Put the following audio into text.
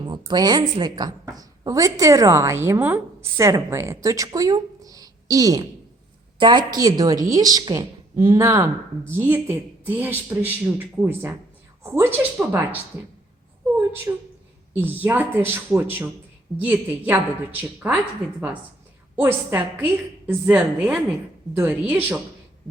Пензлика, витираємо серветочкою, і такі доріжки нам діти теж пришлють, Кузя. Хочеш побачити? Хочу. І я теж хочу. Діти, я буду чекати від вас ось таких зелених доріжок.